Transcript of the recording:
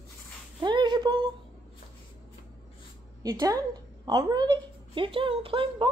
There's your ball. You done already? You're done playing ball.